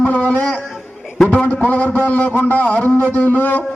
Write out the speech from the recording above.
వలె ఎటువంటి కుల వర్గాలు లేకుండా అరుంధతీయులు.